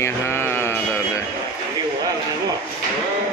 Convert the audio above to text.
Ha, da·ode.